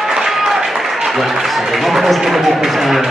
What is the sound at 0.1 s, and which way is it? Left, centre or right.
Run, centre.